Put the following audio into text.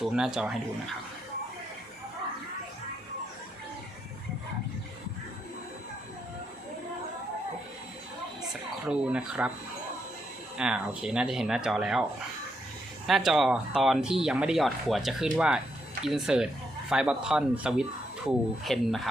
ซูมหน้าจอให้ดูนะครับ สักครู่นะครับ โอเค น่าจะเห็นหน้าจอแล้ว หน้าจอตอนที่ยังไม่ได้หยอดขวดจะขึ้นว่า insert five button switch to pen นะครับ